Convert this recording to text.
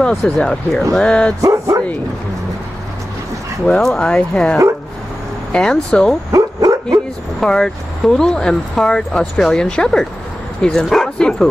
Else is out here? Let's see. Well, I have Ansel. He's part poodle and part Australian Shepherd. He's an Aussiepoo.